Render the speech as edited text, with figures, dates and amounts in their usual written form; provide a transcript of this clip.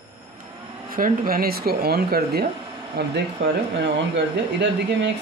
Friend मैंने इसको on कर दिया, आप देख पा रहे हो मैंने ऑन कर दिया। इधर देखिए मैं एक